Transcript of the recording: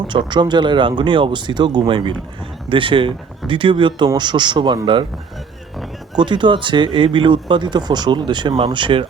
চট্টগ্রাম জেলায় রাঙ্গুনিয়া অবস্থিত গুমাই বিল দেশের দ্বিতীয় বৃহত্তম শস্য ভাণ্ডার। কথিত আছে এই বিলে উৎপাদিত ফসল দেশের মানুষের